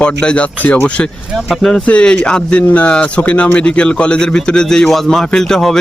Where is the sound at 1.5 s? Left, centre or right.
Centre.